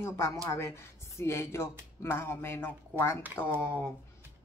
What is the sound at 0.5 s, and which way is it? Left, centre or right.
Speech, left.